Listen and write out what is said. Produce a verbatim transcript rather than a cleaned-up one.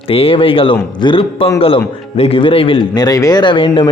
தேவைகளும் விருப்பங்களும் வெகு விரைவில் நிறைவேற வேண்டும்.